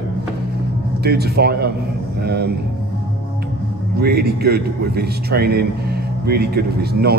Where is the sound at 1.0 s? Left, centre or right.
Right.